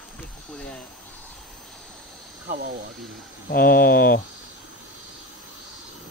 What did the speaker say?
で、ここで川を浴びるっていう。ああ。